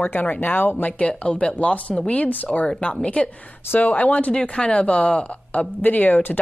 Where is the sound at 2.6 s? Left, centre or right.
Left.